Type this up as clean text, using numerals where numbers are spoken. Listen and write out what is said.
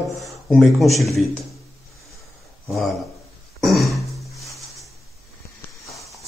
وما يكونش ال vide. Voilà.